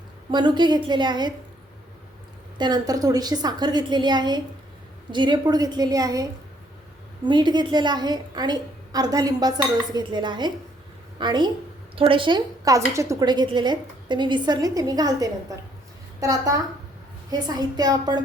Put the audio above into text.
मनुके घेतलेले आहेत, त्यानंतर थोडीशी साखर घेतलेली आहे, जिरेपूड घेतलेली आहे, मीठ घेतलेलं आहे आणि अर्धा लिंबाचा रस घेतलेला आहे आणि थोडेसे काजूचे तुकडे घेतलेले आहेत, ते मी विसरले, ते मी घालते नंतर. तर आता हे साहित्य आपण